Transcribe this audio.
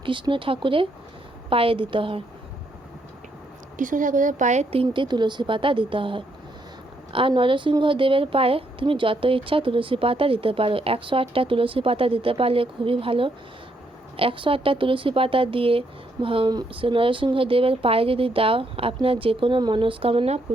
কৃষ্ণ ঠাকুরের পায়ে দিতে হয়। কৃষ্ণ ঠাকুরের পায়ে 3টে তুলসী পাতা দিতে হয়। আর নরসিংহদেবের পায়ে তুমি যত ইচ্ছা তুলসী পাতা দিতে পারো। 108টা তুলসী পাতা দিতে পারলে খুবই ভালো। 108টা তুলসী পাতা দিয়ে নরসিংহদেবের পায়ে যদি দাও, আপনার যে কোনো মনস্কামনা।